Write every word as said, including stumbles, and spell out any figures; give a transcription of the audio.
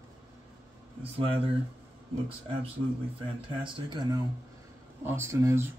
This lather looks absolutely fantastic. I know Austin has